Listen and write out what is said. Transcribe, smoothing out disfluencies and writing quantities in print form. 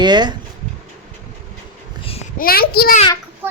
નાનકી.